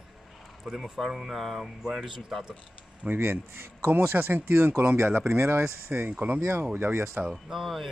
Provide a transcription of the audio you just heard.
Podemos fare un buen risultato. Muy bien. ¿Cómo se ha sentido en Colombia? ¿La primera vez en Colombia o ya había estado? No,